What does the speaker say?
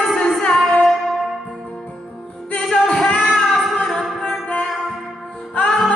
Desire, this old house would have burned down.